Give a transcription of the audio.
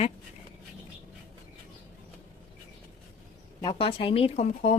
แล้วก็ใช้มีดคมๆ